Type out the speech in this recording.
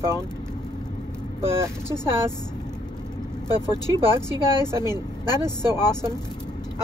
Phone. But it just has, but for $2, you guys, I mean, that is so awesome.